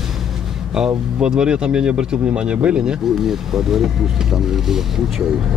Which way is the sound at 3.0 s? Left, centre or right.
Centre.